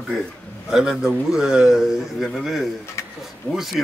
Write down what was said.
அதில் இந்த இது என்னது ஊசி.